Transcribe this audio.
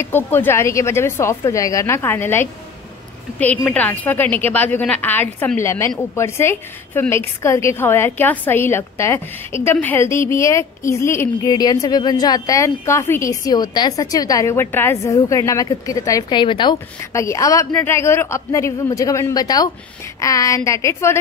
Cook हो जाने के बाद जब ये सॉफ्ट हो जाएगा ना खाने लायक, प्लेट में ट्रांसफ़र करने के बाद we gonna add some lemon ऊपर से, फिर मिक्स करके खाओ यार, क्या सही लगता है। एकदम हेल्दी भी है, ईजिली इंग्रेडिएंट्स से भी बन जाता है, काफ़ी टेस्टी होता है। सच्ची बता रही हूँ, एक बार ट्राई ज़रूर करना। मैं खुद की तो तारीफ क्या ही बताऊँ। बाकी अब अपना ट्राई करो, अपना रिव्यू मुझे कमेंट में बताओ। And that it for the.